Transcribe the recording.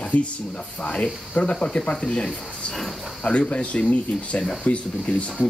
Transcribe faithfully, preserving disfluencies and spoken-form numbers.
Da fare, però da qualche parte bisogna rifarsi. Allora io penso che il meeting serve a questo, perché gli spunti.